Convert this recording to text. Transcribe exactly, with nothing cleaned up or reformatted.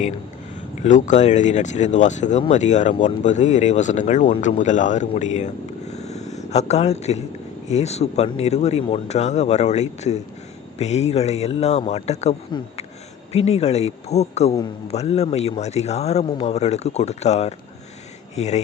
லூக்கா எழுதிய நற்செய்தி வாசகம், அதிகாரம் ஒன்பது, இறைவசனங்கள் ஒன்று முதல் ஆறு முடிய. அக்காலத்தில் இயேசு பன்னிருவரையும் ஒன்றாக வரவழைத்து பேய்களை எல்லாம் அடக்கவும் பிணிகளை போக்கவும் வல்லமையும் அதிகாரமும் அவர்களுக்கு கொடுத்தார். இறை.